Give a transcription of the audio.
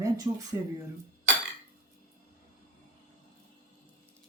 Ben çok seviyorum.